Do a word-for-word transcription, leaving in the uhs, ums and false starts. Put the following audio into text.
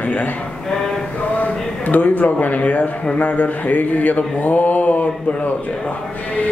जाए। दो ही व्लॉग बनेंगे यार, वरना अगर एक ही किया तो बहुत बड़ा हो जाएगा।